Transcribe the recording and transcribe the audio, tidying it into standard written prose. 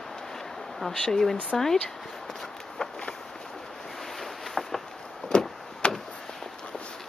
I'll show you inside.